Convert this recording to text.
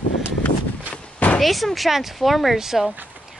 They some Transformers, so.